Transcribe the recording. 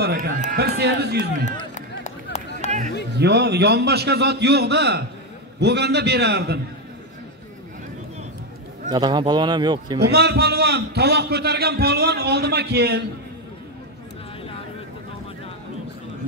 Bor ekan. Bir servis 100 ming. Yo'q, yonboshga zot yo'q-da. Bo'lganda berardim. Dadaxon polvon ham yo'q, kelmagan. Umar polvon, tovoq ko'targan polvon oldima kel.